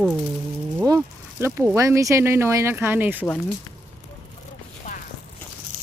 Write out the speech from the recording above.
โหแล้วปลูกไว้ไม่ใช่น้อยๆนะคะ ในสวน